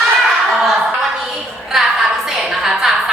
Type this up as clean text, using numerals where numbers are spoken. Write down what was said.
วันนี้ราคาพิเศษนะคะจาก